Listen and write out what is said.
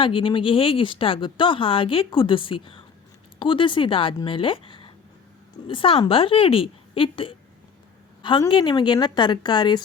ಹಾಗೆ ನಿಮಗೆ ಹೇಗೆ ಇಷ್ಟ ಆಗುತ್ತೋ ಹಾಗೆ ಕುದಿಸಿ. ಕುದಿಸಿದಾದಮೇಲೆ ಸಾಂಬಾರು ರೆಡಿ. ಹಾಗೆ ನಿಮಗೇನ ತರಕಾರಿ.